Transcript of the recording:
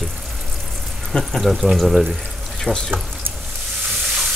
That one's already. I trust you.